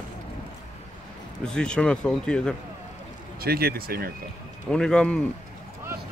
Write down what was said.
S'di që me thonë tjetër. Që i ke ti, Saimir, këto? Unë i kam.